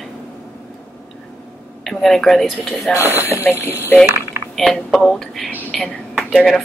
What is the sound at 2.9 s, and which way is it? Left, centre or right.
Speech, left.